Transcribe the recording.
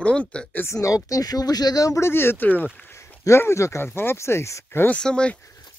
Pronta, é sinal que tem chuva chegando por aqui, turma. E aí, meu cara, falar pra vocês, cansa, mas.